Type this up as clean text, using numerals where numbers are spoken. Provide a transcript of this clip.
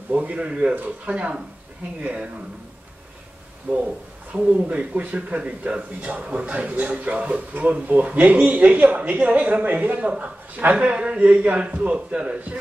먹이를 위해서 사냥 행위에는 뭐 성공도 있고 실패도 있지 않습니까? 그러니까 그건 뭐 얘기를 해. 그러면 얘기를 한 거. 실패를 얘기할 수 없잖아요.